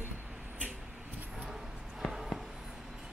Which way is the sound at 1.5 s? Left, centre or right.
Centre.